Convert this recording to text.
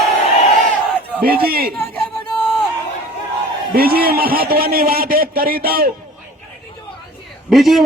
બીજી મહત્વની વાત એક કરી દઉં. બીજી.